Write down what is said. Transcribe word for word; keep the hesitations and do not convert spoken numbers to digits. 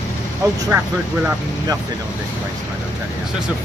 Old Trafford will have nothing on this place, man, I tell you. It's just a